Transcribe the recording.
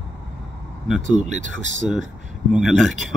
Naturligt hos många läkare.